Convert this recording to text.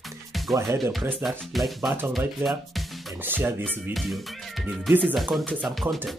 Go ahead and press that like button right there and share this video. And if this is some content